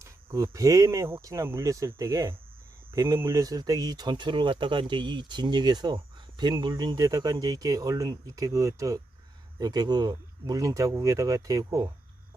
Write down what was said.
그 뱀에 혹시나 물렸을 때에, 뱀에 물렸을 때 이 전초를 갖다가 이제 이 진액에서 뱀 물린 데다가 이제 이렇게 얼른 이렇게 이렇게 그 물린 자국에다가 대고.